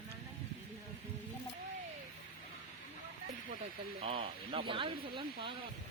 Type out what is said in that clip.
போட்ட கல்லு. என்ன? யாருக்கு சொல்லலாம்னு பாக்கலாம்.